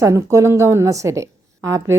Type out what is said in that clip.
అనుకూలంగా ఉన్నా సరే ఆ ప్లేస్.